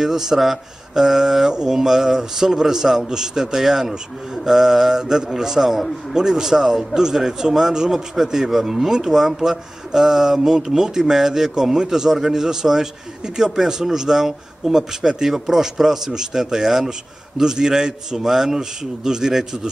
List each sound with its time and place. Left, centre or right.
0.0 s a man's voice: centre
1.5 s mantra: centre
1.8 s a man's voice: centre